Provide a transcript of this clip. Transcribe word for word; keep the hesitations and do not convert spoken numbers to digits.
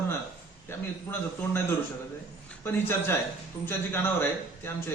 होणार ते आम्ही कुणाचं तोंड नाही धरू शकत आहे, पण ही चर्चा आहे, तुमच्या जी कानावर आहे ती आमच्या.